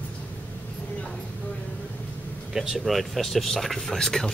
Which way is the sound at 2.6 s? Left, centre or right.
Centre.